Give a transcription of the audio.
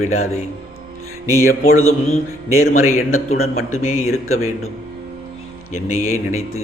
விடாதே. நீ எப்பொழுதும் நேர்மறை எண்ணத்துடன் மட்டுமே இருக்க வேண்டும். என்னையே நினைத்து.